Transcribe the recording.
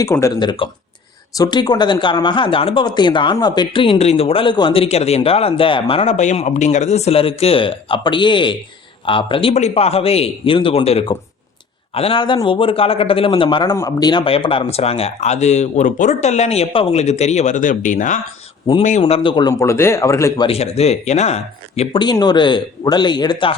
கொண்டிருந்திருக்கும். சுற்றி கொண்டதன் காரணமாக அந்த அனுபவத்தை இந்த ஆன்மா பெற்று இன்று இந்த உடலுக்கு வந்திருக்கிறது என்றால் அந்த மரண பயம் அப்படிங்கிறது சிலருக்கு அப்படியே பிரதிபலிப்பாகவே இருந்து கொண்டிருக்கும். அதனால்தான் ஒவ்வொரு காலகட்டத்திலும் அந்த மரணம் அப்படின்னா பயப்பட ஆரம்பிச்சுறாங்க. அது ஒரு பொருட்டல்லன்னு எப்போ அவங்களுக்கு தெரிய வருது அப்படின்னா உண்மையை உணர்ந்து கொள்ளும் பொழுது அவர்களுக்கு வருகிறது. ஏன்னா எப்படி இன்னொரு உடலை எடுத்தாக.